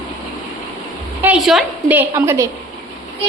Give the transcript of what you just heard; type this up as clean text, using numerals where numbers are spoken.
এই শোন, দে আমাকে দে।